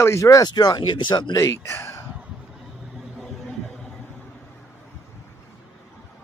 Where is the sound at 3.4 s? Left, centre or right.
Centre.